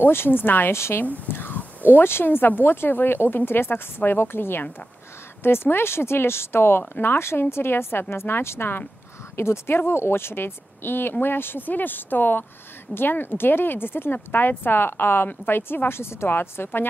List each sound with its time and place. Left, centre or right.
0.1 s a woman's voice: left
1.8 s speech: right
2.3 s speech: left
5.4 s a woman's voice: left
9.4 s a woman's voice: left